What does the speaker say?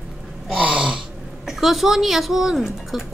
그거 손이야, 손. 그.